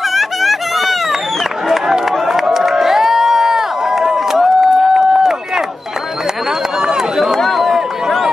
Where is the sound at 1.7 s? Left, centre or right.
Centre.